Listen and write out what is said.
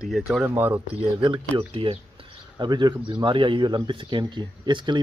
है, चौड़े मार होती है, विल की होती है। अभी जो एक बीमारी आई हुई है लंपी स्किन की, इसके लिए।